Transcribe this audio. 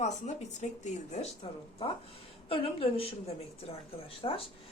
Aslında bitmek değildir tarotta. Ölüm dönüşüm demektir arkadaşlar.